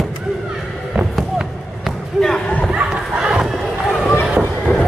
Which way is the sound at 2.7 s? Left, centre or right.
Centre.